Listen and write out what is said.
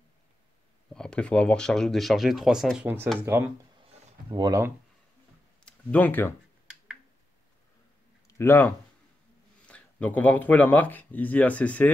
Après, il faudra voir chargé ou déchargé. 376 grammes. Voilà. Donc, là, donc on va retrouver la marque EasyAcc.